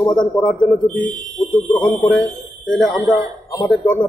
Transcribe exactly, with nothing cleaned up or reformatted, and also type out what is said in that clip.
সমাধান করার জন্য যদি উদ্যোগ গ্রহণ করে, তাহলে আমরা আমাদের ধর্ণা।